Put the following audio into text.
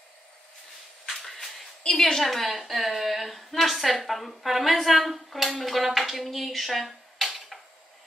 I bierzemy nasz ser parmezan, kroimy go na takie mniejsze.